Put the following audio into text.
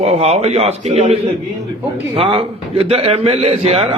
How are you asking him? Okay. ہاں، the MLA is here.